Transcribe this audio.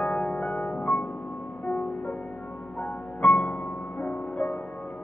(no speech)